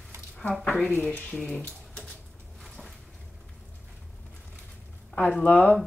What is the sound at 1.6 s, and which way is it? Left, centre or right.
Typewriter, left.